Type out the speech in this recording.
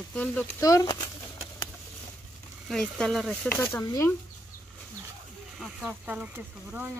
El doctor. Ahí está la receta también. Acá está lo que sobró.